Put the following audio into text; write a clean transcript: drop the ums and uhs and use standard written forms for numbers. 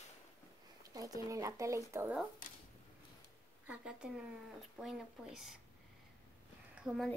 Ahí tiene la tele y todo. Acá tenemos, bueno, pues, ¿cómo